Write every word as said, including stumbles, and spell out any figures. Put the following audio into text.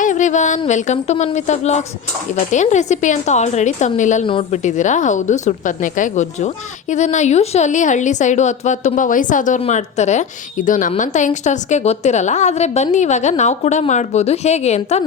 Everyone, welcome to Manvitha Vlogs. ಇವತ್ತೇನು recipe ಅಂತ already ತಮ್ನಿಲಲ್ಲಿ ನೋಡ್ಬಿಟ್ಟಿದ್ದೀರಾ. ಹೌದು, ಸುಟ್ಟು ಬದನೆಕಾಯಿ ಗೊಜ್ಜು. ಇದನ್ನು ಯೂಶ್ವಲಿ ಹಳ್ಳಿ ಸೈಡು ಅಥವಾ ತುಂಬ ವಯಸ್ಸಾದವ್ರು ಮಾಡ್ತಾರೆ. ಇದು ನಮ್ಮಂಥ ಯಂಗ್ಸ್ಟರ್ಸ್ಗೆ ಗೊತ್ತಿರಲ್ಲ. ಆದರೆ ಬನ್ನಿ, ಇವಾಗ ನಾವು ಕೂಡ ಮಾಡ್ಬೋದು ಹೇಗೆ ಅಂತ.